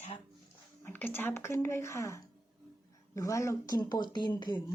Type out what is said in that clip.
มันกระชับขึ้นด้วยค่ะ หรือว่าเรากินโปรตีนถึง